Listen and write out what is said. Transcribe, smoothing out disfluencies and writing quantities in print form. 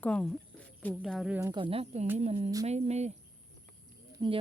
กล้องปลูกดาวเรืองก่อนนะ ตรงนี้มันไม่ มันยัง